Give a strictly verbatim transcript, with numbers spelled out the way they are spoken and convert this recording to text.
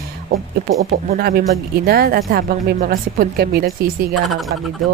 Upo-upo muna kami mag-ina at habang may mga sipon kami, nagsisigahan kami doon.